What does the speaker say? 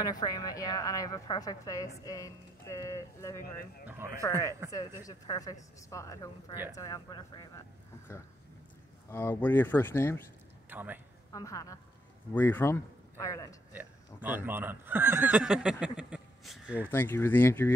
Going to frame it, yeah, and I have a perfect place in the living room for it, so there's a perfect spot at home for it, so I am going to frame it. Okay. What are your first names? Tommy. I'm Hannah. Where are you from? Ireland. Yeah. Okay. Monaghan. So thank you for the interview.